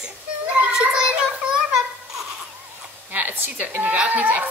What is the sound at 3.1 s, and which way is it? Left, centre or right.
Speech, right.